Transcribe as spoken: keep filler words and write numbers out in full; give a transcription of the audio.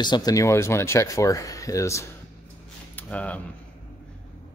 Something you always want to check for is um,